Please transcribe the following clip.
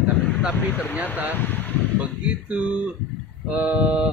Tetapi ternyata begitu.